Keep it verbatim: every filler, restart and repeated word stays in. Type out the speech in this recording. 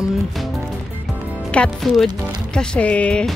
Cat food kasi.